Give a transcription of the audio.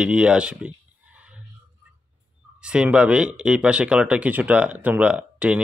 বেরিয়ে আসবে। সেমভাবে এই পাশে কালারটা কিছুটা তোমরা টেনে।